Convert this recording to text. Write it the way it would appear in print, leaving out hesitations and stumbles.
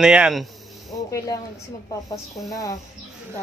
Ano yan? Oo, kailangan kasi magpapasko na.